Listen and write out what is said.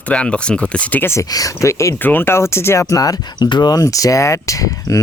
Unboxing করতেছি, ঠিক আছে। তো এই ড্রোনটা হচ্ছে যে আপনার ড্রোন জেট।